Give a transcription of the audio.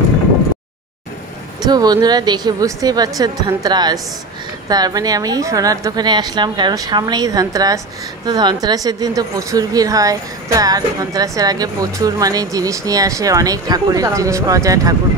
তো বন্ধুরা দেখে বুঝতেই পারছো ধনতেরাস, তার মানে আমি সোনার দোকানে আসলাম, কারণ সামনেই ধনতেরাস। তো ধনতেরাসের দিন তো প্রচুর ভিড় হয়। তো আর ধনতেরাসের আগে প্রচুর মানে জিনিস নিয়ে আসে, অনেক ঠাকুরের জিনিস পাওয়া যায়, ঠাকুর।